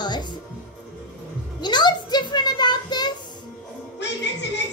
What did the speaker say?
You know what's different about this? Wait, Vincent, it's